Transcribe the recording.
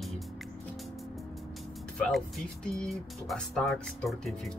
12.50 plus tax, 13.50.